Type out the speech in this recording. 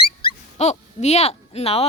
어, 미야, 나와.